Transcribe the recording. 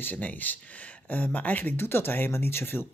Ineens. Maar eigenlijk doet dat er helemaal niet zoveel.